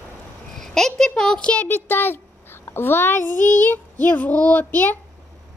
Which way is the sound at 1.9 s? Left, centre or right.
Left.